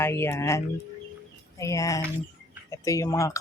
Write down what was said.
Ayan. Ayan. Ito yung mga